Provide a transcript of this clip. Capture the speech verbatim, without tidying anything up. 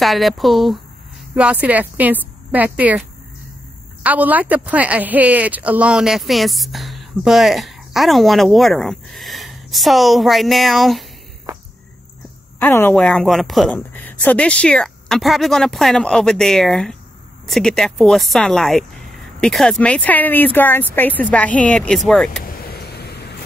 Side of that pool. You all see that fence back there? I would like to plant a hedge along that fence, but I don't want to water them. So right now, I don't know where I'm gonna put them. So this year, I'm probably gonna plant them over there to get that full sunlight, because maintaining these garden spaces by hand is work.